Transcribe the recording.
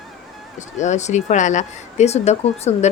श्रीफळाला, ते सुद्धा खूप सुंदर.